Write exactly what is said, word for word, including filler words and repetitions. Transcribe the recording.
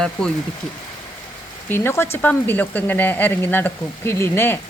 പോയിരിക്കും. പിന്നെ കൊച്ചു പമ്പിലൊക്കെ ഇങ്ങനെ ഇറങ്ങി നടക്കും. കിളിനെ.